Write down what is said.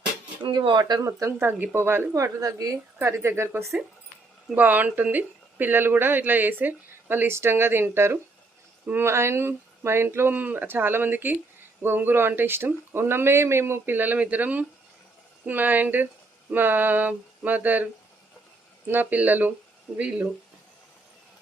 ఇంక వాటర్ మొత్తం తగ్గిపోవాలి. వాటర్ తగ్గి కర్రీ దగ్గరకు వస్తే బాగుంటుంది. పిల్లలు కూడా ఇట్లా చేసి వాళ్ళు ఇష్టంగా తింటారు. అండ్ మా ఇంట్లో చాలామందికి గోంగూర అంటే ఇష్టం. ఉన్నమే మేము పిల్లలం ఇద్దరం అండ్ మా మదర్, నా పిల్లలు వీళ్ళు.